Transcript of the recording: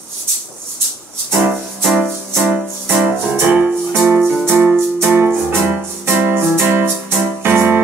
(no speech)